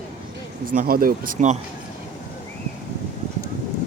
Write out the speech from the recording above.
З нагоди випускного.